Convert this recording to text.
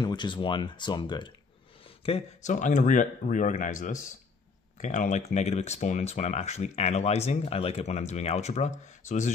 Which is 1, so I'm good. Okay, so I'm going to reorganize this. Okay, I don't like negative exponents when I'm actually analyzing. I like it when I'm doing algebra. So this is